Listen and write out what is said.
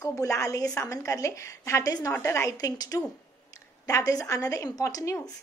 को बुला ले, समन कर ले, that is not a right thing to do. That is another important news.